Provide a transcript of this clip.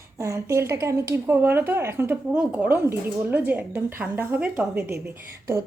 তেলটাকে আমি কী করবো বলো তো, এখন তো পুরো গরম, দিদি বললো যে একদম ঠান্ডা হবে তবে দেবে। তো।